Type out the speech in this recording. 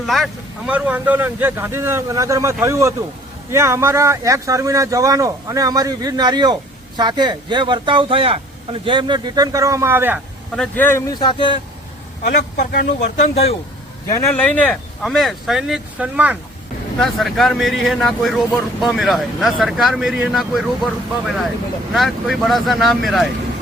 Last અમારું આંદોલન જે ગાંધીનગરમાં થયું હતું, ત્યાં અમારા એક્સ આર્મીના જવાનો અને અમારી વીર નારીઓ સાથે જે વર્તાવ થયા અને જે એમને ડિટેન કરવામાં આવ્યા અને જે એમની સાથે અલગ પ્રકારનું વર્તન થયું, જેને લઈને અમે સૈનિક સન્માન ना सरकार मेरी है, ना कोई रोब और रुतबा मेरा है। ना सरकार मेरी है, ना कोई रोब और रुतबा मेरा है, ना कोई बड़ा सा नाम मेरा है।